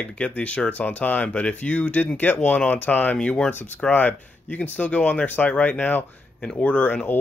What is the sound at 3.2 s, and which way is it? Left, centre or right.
Speech, left.